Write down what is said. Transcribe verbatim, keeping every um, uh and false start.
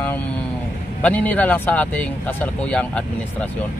Um, paninira lang sa ating kasalukuyang administrasyon.